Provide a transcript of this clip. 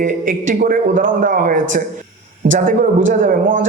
একটি করে উদাহরণ দেওয়া হয়েছে যাতে করে বোঝা যাবে।